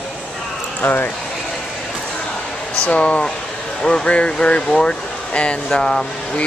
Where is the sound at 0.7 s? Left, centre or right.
Left.